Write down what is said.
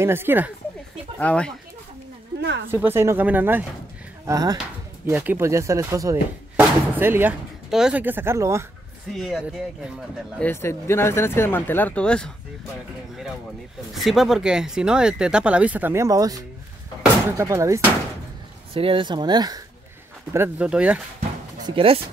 En la esquina. Ah, vaya. No. Sí, pues ahí no camina nadie. Ajá. Y aquí pues ya está el esposo de Cecily ya. Todo eso hay que sacarlo, va. Sí, aquí hay que desmantelar. De una vez tenés que desmantelar todo eso. Sí, para que mira bonito. Sí, pues porque si no, te tapa la vista también, va vos. Sí. Te tapa la vista. Sería de esa manera. Espérate, todavía. Si querés.